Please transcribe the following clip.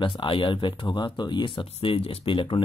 Plus IR effect होगा, तो ये सबसे इस पे इलेक्ट्रॉन।